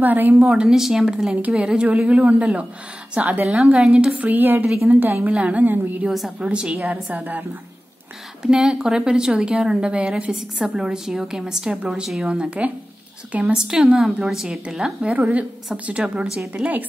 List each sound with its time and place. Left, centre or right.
0.0 s a woman's voice: right
0.4 s a woman's voice: centre
4.1 s a woman's voice: right
5.3 s a woman's voice: right
6.0 s a woman's voice: centre
6.4 s a woman's voice: centre
8.4 s a woman's voice: centre
15.1 s a woman's voice: right